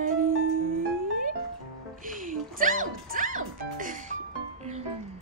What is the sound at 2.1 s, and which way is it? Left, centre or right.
Music, right.